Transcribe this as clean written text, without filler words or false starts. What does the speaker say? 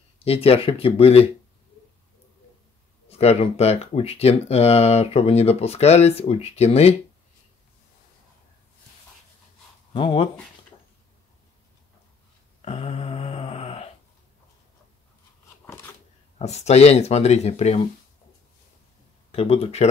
Эти ошибки были, скажем так, учтены, чтобы не допускались, учтены. Ну вот. А состояние, смотрите, прям как будто вчера.